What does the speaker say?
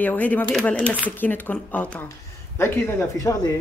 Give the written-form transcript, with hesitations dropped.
وهيدي ما بيقبل الا السكينة تكون قاطعه. لكن لا في شغله.